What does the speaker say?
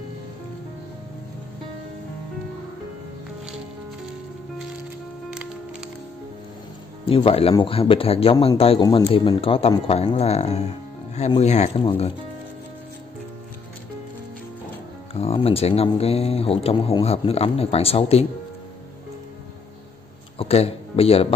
Như vậy là một bịch hạt giống măng tây của mình thì mình có tầm khoảng là 20 hạt đó mọi người. Đó, mình sẽ ngâm cái trong hỗn hợp nước ấm này khoảng 6 tiếng. Ok, bây giờ.